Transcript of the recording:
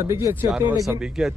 सभी के अच्छे होते हैं, लेकिन सभी के।